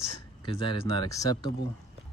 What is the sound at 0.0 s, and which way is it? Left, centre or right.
Speech, centre.